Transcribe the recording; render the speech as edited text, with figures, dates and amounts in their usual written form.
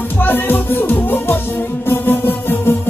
War der zu hoch wahrscheinlich.